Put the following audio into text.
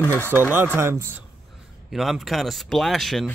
Here, so a lot of times, you know, I'm kind of splashing.